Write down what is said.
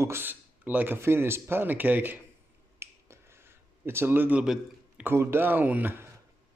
Looks like a Finnish pancake. It's a little bit cooled down.